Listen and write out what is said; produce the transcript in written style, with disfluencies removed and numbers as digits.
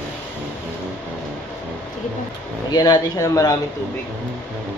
Sige po. Lagyan natin siya ng maraming tubig.